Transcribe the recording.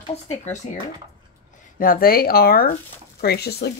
Stickers here. Now they are graciously